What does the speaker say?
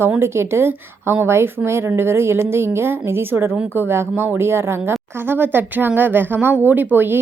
Sound கேட்டு அவங்க ஒய்ஃபுமே ரெண்டு பேரும் எழுந்து இங்கே நிதிஷோட ரூமுக்கு வேகமாக ஒடியாடுறாங்க. கதவை தட்டுறாங்க. வேகமாக ஓடி போய்.